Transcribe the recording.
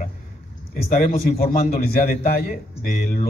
Estaremos informándoles ya a detalle de